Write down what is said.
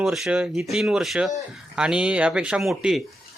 वर्ष, ही 3 वर्ष आणि यापेक्षा मोठी.